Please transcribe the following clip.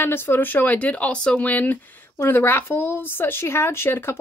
Madness Photoshow, I did also win one of the raffles that she had. She had a couple.